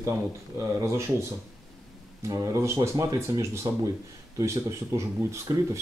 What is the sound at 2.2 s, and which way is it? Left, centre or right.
Speech, right.